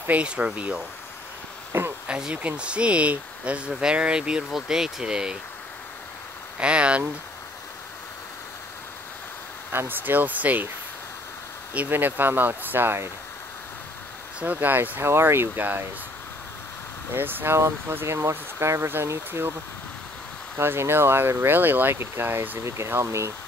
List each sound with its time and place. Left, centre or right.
0.1 s speech: right
1.7 s a sound: right
2.0 s speech: centre
6.6 s speech: centre
9.7 s speech: right
11.9 s speech: right
14.4 s speech: right
15.0 s speech: right
17.1 s speech: right
17.6 s speech: right
20.5 s speech: right
22.6 s speech: right